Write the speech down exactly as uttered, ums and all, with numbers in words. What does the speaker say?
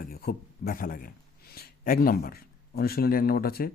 খুব ব্যথা লাগে। এক নম্বর অনুশীলনী, এক নম্বরটা হচ্ছে।